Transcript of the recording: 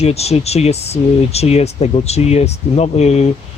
Czy jest tego, czy jest nowy.